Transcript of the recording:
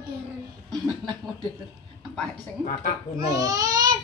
Mana modern? Apa sing Kakak kuno.